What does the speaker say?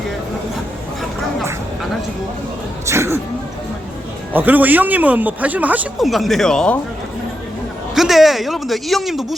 안 하시고. 아, 그리고 이 형님은 뭐 팔씨름 하신 분 같네요. 근데 여러분들 이 형님도 무시.